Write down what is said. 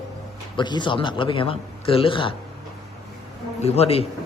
เมื่อกี้สอบหนักแล้วเป็นไงบ้าง เกินหรือขาด หรือพอดี